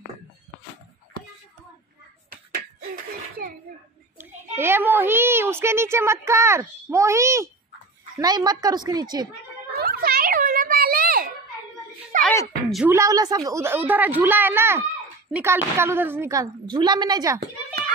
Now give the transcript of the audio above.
ए मोही, उसके नीचे मत कर। मोही नहीं, मत कर उसके नीचे। साइड होना पहले। अरे झूला उला सब उधर है, झूला है ना, निकाल निकाल उधर से निकाल, झूला में नहीं जा।